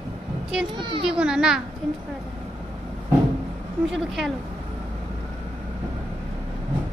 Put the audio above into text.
Change করতে দিব না, না চেঞ্জ করা যাবে না। তুমি শুধু খেলো।